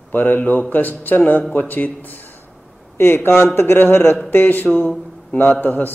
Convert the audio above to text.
परलोकश्च न क्वचित। एकांत ग्रह रक्तेषु नातः।